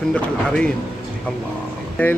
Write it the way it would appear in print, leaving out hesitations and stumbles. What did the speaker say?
فندق العرين. الله.